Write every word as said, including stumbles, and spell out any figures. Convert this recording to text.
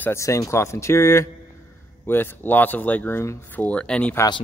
That same cloth interior with lots of legroom for any passenger.